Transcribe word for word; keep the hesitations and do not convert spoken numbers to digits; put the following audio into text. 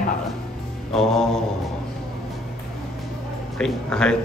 好了。哦，嘿，那还。